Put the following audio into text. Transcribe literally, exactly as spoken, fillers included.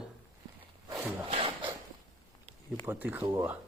І потекло.